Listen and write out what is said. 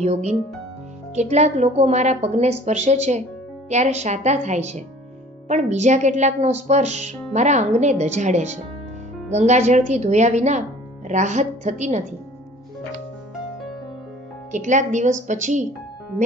યોગીન, કેટલાક લોકો મારા પગને સ્પર્શે છે ત્યારે શાતા થાય છે, પણ બીજા કેટલાકનો સ્પર્શ મારા અંગને દજાડે છે. ગંગાજળથી ધોયા વિના રાહત થતી નથી. કેટલાક દિવસ પછી.